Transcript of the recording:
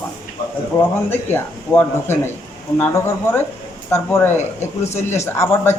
ওই পোলাপান দেখিয়া ও আর ঢোকে নাই। ও না ঢোকার পরে তারপরে এগুলো চলে আসছে আবার।